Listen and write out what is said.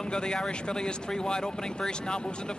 The Irish filly is three wide opening first, now moves into